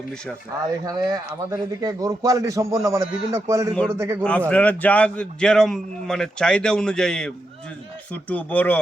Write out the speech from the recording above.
আর এখানে আমাদের এদিকে গরু কোয়ালিটি সম্পন্ন, মানে বিভিন্ন কোয়ালিটির গরু থেকে গরু আপনারা যা যেরম মানে চাহিদা অনুযায়ী ছোট বড়।